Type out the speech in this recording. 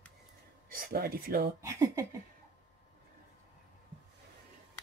Slidey floor.